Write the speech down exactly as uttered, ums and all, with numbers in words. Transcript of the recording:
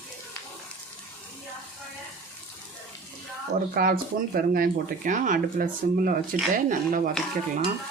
ஒரு கால் ஸ்பூன் பெருங்காயம் போட்டிருக்கேன். அடுப்பில் சிம்மில் வச்சுட்டு நல்லா வதக்கிடலாம்.